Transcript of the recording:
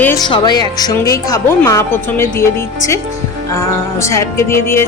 সবাই একসঙ্গেই খাবো। মা প্রথমে দিয়ে দিচ্ছে, সাহেবকে দিয়ে।